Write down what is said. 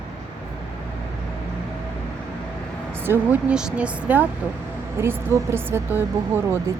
Сьогоднішнє свято Різдво Пресвятої Богородиці.